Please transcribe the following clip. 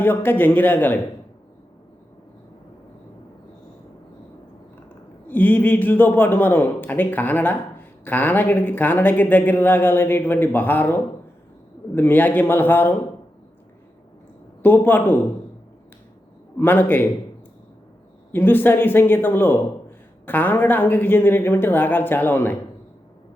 యొక్క జంగిరాగాలు. ఈ వీటితో పాటు మనం అంటే కానడకి దగ్గర రాగాలనేటువంటి బహారం, మియాకి మల్హారంతో పాటు మనకి హిందుస్థానీ సంగీతంలో కానడ అంగకి చెందినటువంటి రాగాలు చాలా ఉన్నాయి.